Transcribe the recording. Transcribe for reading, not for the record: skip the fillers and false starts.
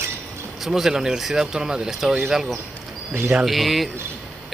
Somos de la Universidad Autónoma del Estado de Hidalgo. De Hidalgo. Y